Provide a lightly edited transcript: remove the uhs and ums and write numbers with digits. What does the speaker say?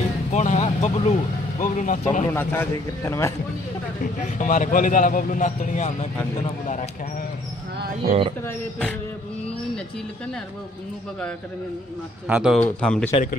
कौन है? बबलू, बबलू नाचो। बबलू नाचा जी कीर्तन में। हमारे कॉलेज वाला बबलू नाचनी हमने कीर्तन में बुला रखा है। हाँ, ये और इस तरह ये नू नची लेते ना, वो नू बगा कर नाचे। हाँ, तो हम डिसाइड कर।